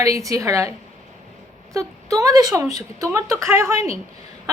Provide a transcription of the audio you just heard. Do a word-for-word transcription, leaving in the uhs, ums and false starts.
এই চেহারায়। তো তোমাদের সমস্যা কি? তোমার তো খায় হয়নি।